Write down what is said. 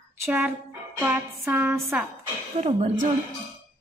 4, 5, 6, 7. बरोबर, जोड.